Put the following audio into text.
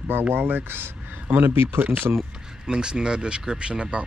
by Walex. I'm gonna be putting some links in the description about